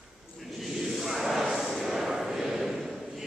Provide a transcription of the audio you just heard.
In Jesus Christ we are forgiven.